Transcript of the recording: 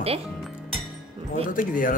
で。泡立て器でやら。